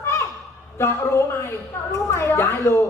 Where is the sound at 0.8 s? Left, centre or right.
Left.